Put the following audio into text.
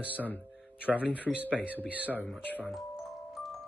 The sun. Travelling through space will be so much fun.